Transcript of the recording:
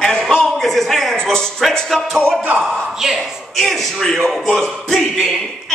As long as his hands were stretched up toward God, yes, Israel was beating